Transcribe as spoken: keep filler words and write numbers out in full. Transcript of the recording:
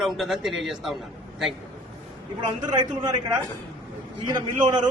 ఉంటుందని తెలియజేస్తా ఉన్నాను. Thank you. ఇప్పుడు అందరు రైతులు ఉన్నారు ఇక్కడ. ఈయన మిల్లు ఓనరు.